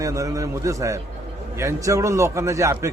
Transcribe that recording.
नरेंद्र मोदी साहेब यांच्याकडून लोकांना जे अपेक्षा.